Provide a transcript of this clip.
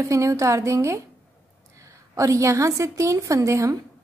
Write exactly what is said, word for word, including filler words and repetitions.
इन्हें उतार देंगे और यहाँ से तीन फंदे हम।